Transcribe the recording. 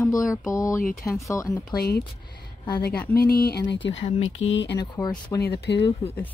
Tumbler, bowl, utensil, and the plate. They got Minnie, and they do have Mickey, and of course Winnie the Pooh, who is